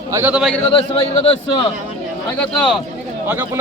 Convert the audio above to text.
I কত বাইকের কত হচ্ছে, বাইকের কত হচ্ছে, আই কত?